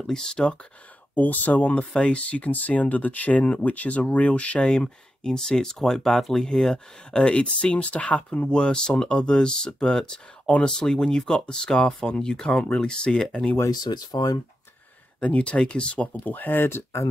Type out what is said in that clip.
Stuck. Also on the face, you can see under the chin, which is a real shame. You can see it's quite badly here. It seems to happen worse on others, but honestly, when you've got the scarf on, you can't really see it anyway, so it's fine. Then you take his swappable head, and